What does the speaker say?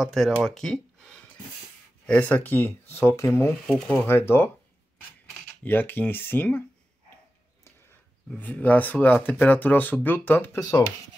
Lateral aqui. Essa aqui só queimou um pouco ao redor. E aqui em cima. A temperatura subiu tanto, pessoal,